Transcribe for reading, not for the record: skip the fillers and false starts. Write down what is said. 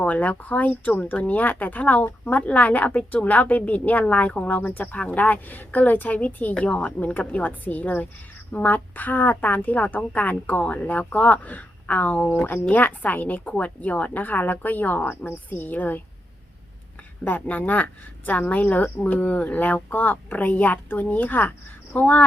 อนแล้วค่อยจุ่มตัวเนี้ยแต่ถ้าเรามัดลายแล้วเอาไปจุ่มแล้วเอาไปบิดเนี่ยลายของเรามันจะพังได้ ก็เลยใช้วิธีหยอดเหมือนกับหยอดสีเลย มัดผ้าตามที่เราต้องการก่อน แล้วก็เอาอันเนี้ยใส่ในขวดหยอดนะคะ แล้วก็หยอดเหมือนสีเลย แบบนั้นน่ะจะไม่เลอะมือแล้วก็ประหยัดตัวนี้ค่ะ เพราะว่า